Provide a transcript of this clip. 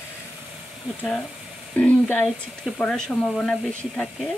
এটা গায়ে ছিটকে পড়ার সম্ভাবনা বেশি থাকে।